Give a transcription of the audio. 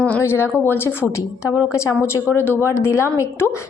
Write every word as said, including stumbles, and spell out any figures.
ওই যে দেখো বলছে ফুটি, তারপর ওকে চামচে করে দুবার দিলাম একটু।